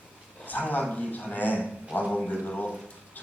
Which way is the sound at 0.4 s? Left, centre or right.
Left.